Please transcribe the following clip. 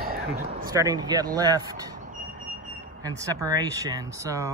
I'm starting to get lift and separation, so